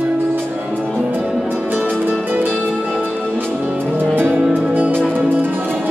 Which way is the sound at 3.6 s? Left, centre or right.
Right.